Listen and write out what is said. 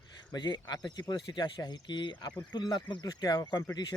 म्हणजे आताची परिस्थिती अशी आहे की आपण तुलनात्मकदृष्ट्या कॉम्पिटिशन.